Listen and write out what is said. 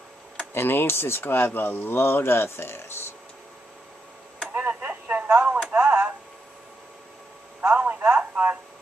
And he subscribed a lot of things. And in addition, not only that, but